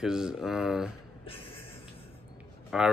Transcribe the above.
Cause I